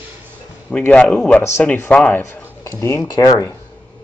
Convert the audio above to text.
We got, ooh, about a 75, Ka'Deem Carey.